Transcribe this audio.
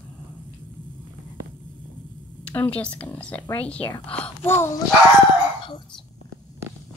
I'm just gonna sit right here. Whoa, look at this post.